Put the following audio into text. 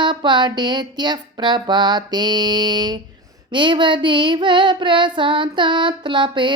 पठेत्यः प्रभाते देवदेव प्रशान्तात्.